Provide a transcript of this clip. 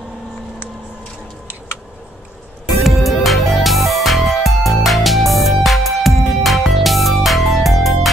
(no speech)